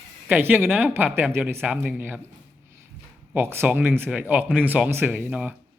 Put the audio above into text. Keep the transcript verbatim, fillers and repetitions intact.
ใกล้เคียงอยู่นะพลาดแต้มเดียวในสามหนึ่งนี่ครับ ออกสองหนึ่งเสยออกหนึ่งสองเสยเนาะ